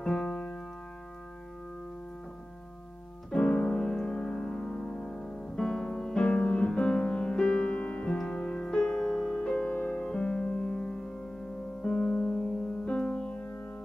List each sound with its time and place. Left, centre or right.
0.0 s keyboard: centre
3.3 s music: centre
6.2 s music: left
9.7 s music: left
10.0 s music: centre
11.9 s music: left